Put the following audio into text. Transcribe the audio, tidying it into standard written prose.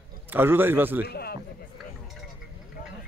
Ajută aici, Vasile.